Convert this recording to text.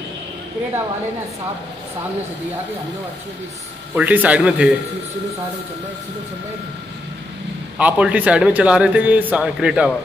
Creta वाले ने साफ सामने से दिया कि हम लोग अच्छे भी उल्टी साइड में थे, स्लो साइड में चल रहे, स्लो चल रहे थे। आप उल्टी साइड में चला रहे थे कि क्रेटा?